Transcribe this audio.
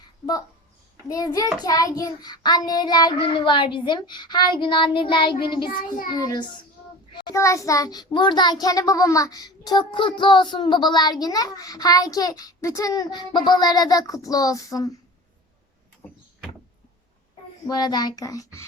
Deniz diyor ki her gün anneler günü var bizim. Her gün anneler günü biz kutluyoruz. Arkadaşlar, buradan kendi babama çok kutlu olsun babalar günü. Bütün babalara da kutlu olsun. Bu arada arkadaşlar.